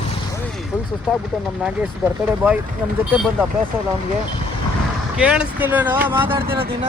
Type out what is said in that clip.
Full ಸುಸ್ತಾಗ್ಬಿಟ್ಟು ನಮ್ಮ Nagesh birthday boy ನಮ್ಮ ಜೊತೆ ಬಂದು ಅಭ್ಯಾಸ ಇಲ್ಲ ಅವನಿಗೆ. ಕೇಳಿಸ್ತಿಲ್ವೇನೋ ಮಾತಾಡ್ತಿರೋದು.